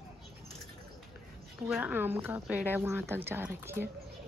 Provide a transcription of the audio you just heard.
पूरा आम का पेड़ है, वहाँ तक जा रखी है।